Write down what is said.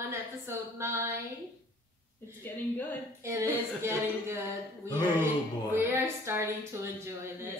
Episode 9. It's getting good. It is getting good. We are starting to enjoy this.